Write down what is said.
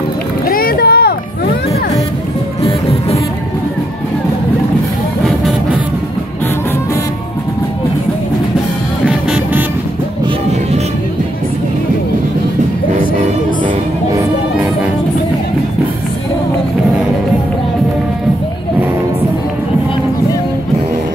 Brendo, anda!